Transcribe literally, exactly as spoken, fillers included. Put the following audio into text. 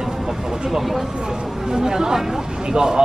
밥하고 초밥 먹어. 이거.